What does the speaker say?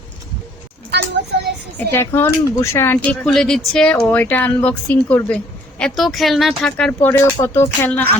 এটা এখন বুশরা আন্টি খুলে দিচ্ছে, ও এটা আনবক্সিং করবে। এত খেলনা থাকার পরেও কত খেলনা।